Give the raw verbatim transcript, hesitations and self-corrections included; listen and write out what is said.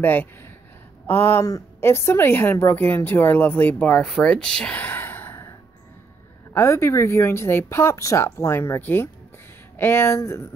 Bay. Um, if somebody hadn't broken into our lovely bar fridge, I would be reviewing today Pop Shop Lime Rickey. And